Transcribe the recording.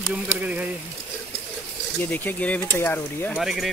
Zoom करके दिखाइए। ये देखिए ग्रेवी तैयार हो रही है। हमारी ग्रेवी।